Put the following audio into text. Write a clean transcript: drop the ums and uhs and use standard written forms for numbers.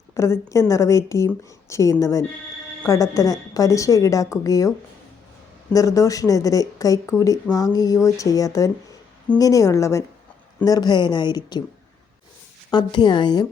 പ്രതിജ്ഞ നിറവേറ്റുകയും ചെയ്യുന്നവൻ, കടത്തിന് പലിശ ഈടാക്കുകയോ നിർദോഷനെതിരെ കൈക്കൂലി വാങ്ങുകയോ ചെയ്യാത്തവൻ, ഇങ്ങനെയുള്ളവൻ നിർഭയനായിരിക്കും. അധ്യായം.